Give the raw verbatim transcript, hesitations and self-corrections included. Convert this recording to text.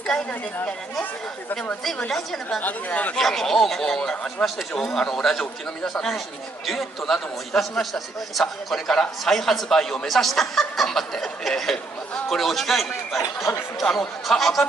北海道ですからね。でも随分ラジオの番組はいや、もうもう流しましたでしょう。あのラジオをお聞きの皆さんと一緒にデュエットなどもいたしましたし、さあこれから再発売を目指して頑張って、えー、これを機会に、あのか赤。